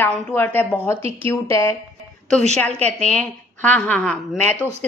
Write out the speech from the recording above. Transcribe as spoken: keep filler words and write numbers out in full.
Down to earth है, बहुत ही cute है। तो विशाल कहते हैं हाँ हाँ हाँ, मैं तो उसके।